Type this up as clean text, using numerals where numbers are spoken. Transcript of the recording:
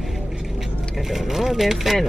I don't know. Them sign.